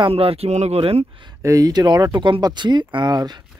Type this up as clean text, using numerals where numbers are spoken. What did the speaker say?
আমরা আর কি মনে করেন এই ইটের অর্ডারটা কম পাচ্ছি, আর